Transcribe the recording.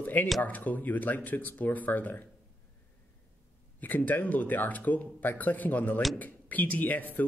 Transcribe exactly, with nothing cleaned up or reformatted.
Of any article you would like to explore further. You can download the article by clicking on the link P D F full.